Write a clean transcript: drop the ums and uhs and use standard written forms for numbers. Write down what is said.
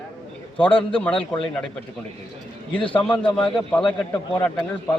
தொடர்ந்து மணல் கொள்ளை நடைபெற்றுக் கொண்டிருக்கிறது. இது சம்பந்தமாக பல கட்ட போராட்டங்கள் பல.